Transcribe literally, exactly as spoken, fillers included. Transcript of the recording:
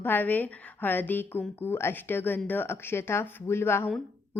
भावे हळदी, कुंकू, अष्टगंध, अक्षता, फूल वाहून.